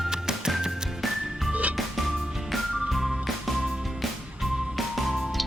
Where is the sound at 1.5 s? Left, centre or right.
Right.